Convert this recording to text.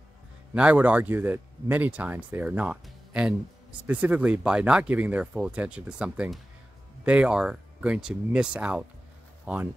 And I would argue that many times they are not. And specifically, by not giving their full attention to something, they are going to miss out on